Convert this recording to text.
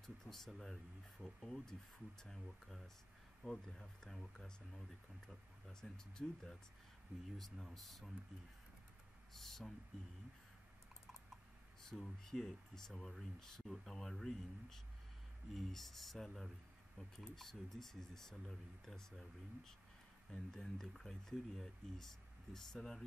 Total salary for all the full-time workers, all the half-time workers, and all the contract workers. And to do that, we use now SUMIF. SUMIF. So here is our range. So our range is salary. Okay, so this is the salary, that's our range, and then the criteria is the salary.